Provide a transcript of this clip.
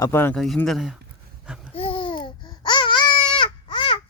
아빠랑 가기 힘들어요.